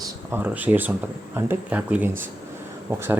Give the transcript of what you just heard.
Are shares ఉంటుంది, అంటే capital gains. ఒకసారి.